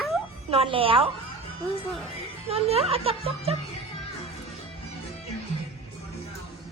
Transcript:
นอนแล้ว นอนแล้ว เอาจับจับจับ